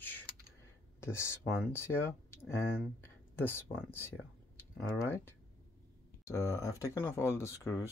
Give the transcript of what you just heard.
This one's here and this one's here. Alright, so I've taken off all the screws.